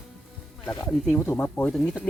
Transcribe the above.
แล้วก็อินทรีย์วัตถุมาโปรยตรงนี้สัก